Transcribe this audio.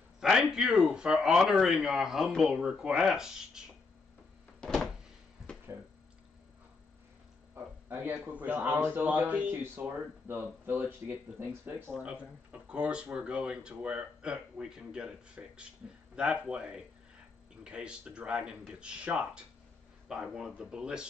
Thank you for honoring our humble request. Okay. I got a quick question. Are we So I was still going lucky. to Sword, the village, to get the things fixed? Of course we're going to where we can get it fixed. That way, in case the dragon gets shot by one of the ballistas.